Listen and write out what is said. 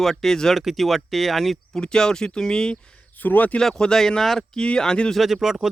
वाटते, जड किती वाटते आणि पुढच्या वर्षी तुम्ही सुरुवातीला खोदा येणार की आधी दुसऱ्याचे प्लॉट?